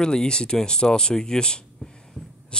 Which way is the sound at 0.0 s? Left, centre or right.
Centre.